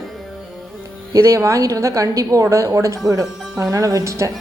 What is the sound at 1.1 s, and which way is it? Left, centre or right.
A woman's voice, right.